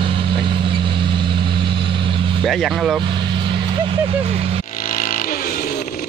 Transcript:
Bẻ văng nó luôn.